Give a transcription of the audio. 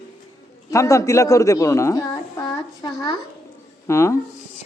थांब थांब, तिला करू दे पूर्ण. 4, 5, 6. हां.